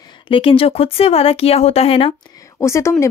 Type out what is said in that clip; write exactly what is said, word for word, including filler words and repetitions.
लेकिन जो खुद से वादा किया होता है ना, उसे तुम।